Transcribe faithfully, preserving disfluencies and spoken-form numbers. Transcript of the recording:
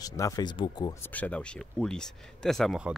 Na Facebooku sprzedał się Ulis. Te samochody.